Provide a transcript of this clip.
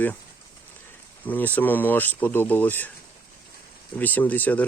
Мені самому аж сподобалось. 80.